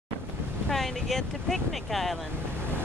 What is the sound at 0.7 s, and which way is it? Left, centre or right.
Speech, centre.